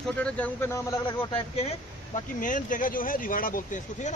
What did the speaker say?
छोटे छोटे जगहों के नाम अलग अलग वो टाइप के हैं, बाकी मेन जगह जो है रिवाड़ा बोलते हैं इसको, ठीक है ना।